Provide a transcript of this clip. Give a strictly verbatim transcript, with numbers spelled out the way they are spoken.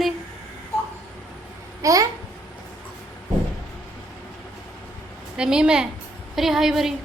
ഏ തമീമേ, ഒരു ഹായ് പറ.